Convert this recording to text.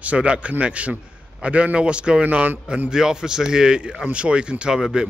So that connection, I don't know what's going on, and the officer here, I'm sure he can tell me a bit.